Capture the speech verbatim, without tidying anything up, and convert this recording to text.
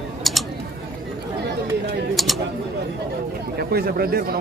Kapoy sa brother.